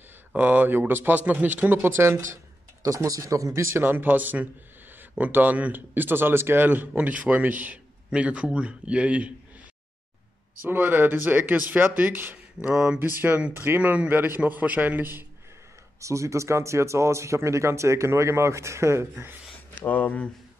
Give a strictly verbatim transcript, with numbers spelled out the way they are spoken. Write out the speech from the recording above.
Äh, jo, das passt noch nicht hundert Prozent. Das muss ich noch ein bisschen anpassen. Und dann ist das alles geil und ich freue mich. Mega cool, yay. So Leute, diese Ecke ist fertig. Äh, ein bisschen dremeln werde ich noch wahrscheinlich. So sieht das Ganze jetzt aus. Ich habe mir die ganze Ecke neu gemacht. ähm,